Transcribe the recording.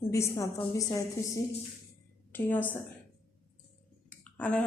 বিছনা তো বিছাই থুইছি, ঠিক আছে। আর।